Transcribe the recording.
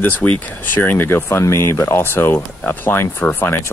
This week, sharing the GoFundMe, but also applying for financial